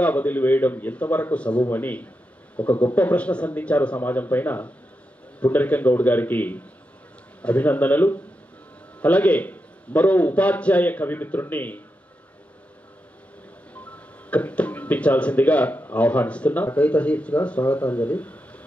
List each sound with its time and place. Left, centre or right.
0.0 s a man's voice: left
13.7 s a sound: centre
15.9 s speech: centre